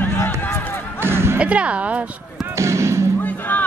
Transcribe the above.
Detrás.